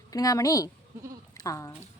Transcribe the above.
കിണുങ്ങാമണി. ആ.